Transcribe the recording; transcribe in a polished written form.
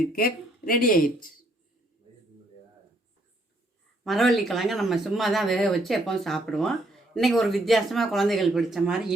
Cake ready ஆயிடுச்சு. மரவள்ளி கிழங்க நம்ம சும்மா தான் வேக வச்சு எப்பவும் சாப்பிடுவோம். இன்றைக்கி ஒரு வித்தியாசமாக குழந்தைகள் பிடிச்ச மாதிரி.